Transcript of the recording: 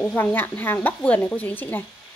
Hoàng nhạn hàng bắc vườn này cô chú anh chị này.